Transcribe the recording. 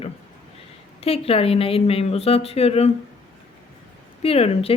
Tekrar yine ilmeğimi uzatıyorum. Bir örümcek.